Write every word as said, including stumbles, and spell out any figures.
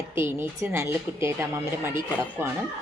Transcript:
എണീച്ച് നല്ല കുട്ടിയായിട്ട് അമ്മാമ്മയുടെ മടി കിടക്കുവാണ്.